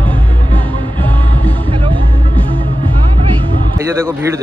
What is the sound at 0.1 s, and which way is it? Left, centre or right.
Music, centre.